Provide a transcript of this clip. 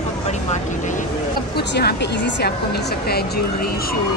बहुत बड़ी मार्केट है ये। सब कुछ यहाँ पे इजी से आपको मिल सकता है, ज्वेलरी, शूज़।